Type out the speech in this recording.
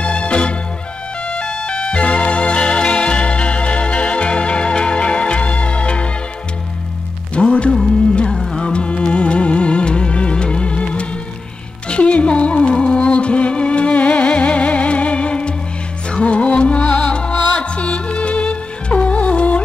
오동나무 길목에 송아지.